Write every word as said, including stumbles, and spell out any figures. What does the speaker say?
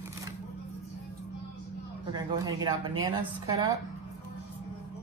We're gonna go ahead and get our bananas cut up.